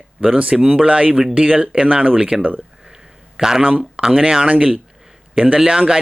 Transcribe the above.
വെറും സിമ്പിളായി വിഡ്ഢികൾ എന്നാണ് വിളിക്കേണ്ടത്. കാരണം അങ്ങനെയാണെങ്കിൽ എന്തെല്ലാം